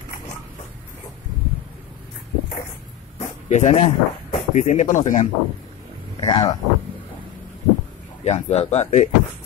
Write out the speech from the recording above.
Biasanya di sini penuh dengan PKL yang jual batik.